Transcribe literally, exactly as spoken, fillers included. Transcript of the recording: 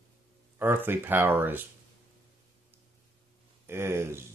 Earthly power is, is